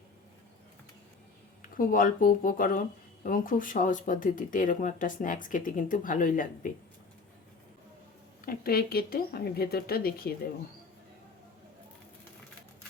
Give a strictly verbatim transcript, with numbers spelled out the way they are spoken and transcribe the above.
খুব অল্প উপকরণ এবং খুব সহজ পদ্ধতিতে এরকম একটা স্ন্যাক্স খেতে কিন্তু ভালোই লাগবে। একটা কেটে আমি ভেতরটা দেখিয়ে দেব।